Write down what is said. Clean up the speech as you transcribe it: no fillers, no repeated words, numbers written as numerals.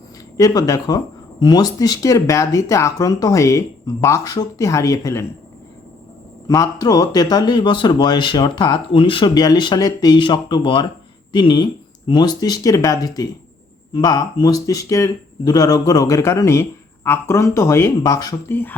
এরপর দেখো, মস্তিষ্কের ব্যাধিতে আক্রান্ত হয়ে বাকশক্তি হারিয়ে ফেলেন। মাত্র 43 বছর বয়সে, অর্থাৎ 1942 সালের 23 অক্টোবর তিনি মস্তিষ্কের ব্যাধিতে বা মস্তিষ্কের দুরারোগ্য রোগের কারণে আক্রান্ত হয়ে বাকশক্তি।